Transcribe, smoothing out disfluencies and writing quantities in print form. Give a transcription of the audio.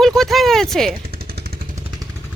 ফুল কোথায় হয়েছে?